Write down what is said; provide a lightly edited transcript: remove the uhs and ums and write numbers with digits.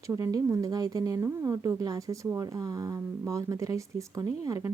చూడండి, ముందుగా అయితే నేను 2 గ్లాసెస్ బాస్మతి రైస్ తీసుకొని అరగంట.